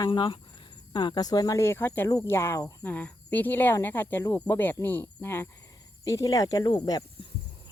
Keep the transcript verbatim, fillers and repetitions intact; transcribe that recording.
เนาะ อ่ากระสวยมาเลยเขาจะลูกยาวนะคะปีที่แล้วนะคะจะลูกบ่แบบนี้นะคะ ปีที่แล้วจะลูกแบบ